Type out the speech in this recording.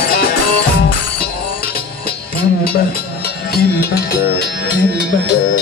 كلمة كلمة كلمة.